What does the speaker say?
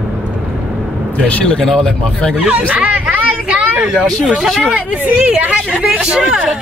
Yeah, she looking all at my finger. I had to see. I had to make sure.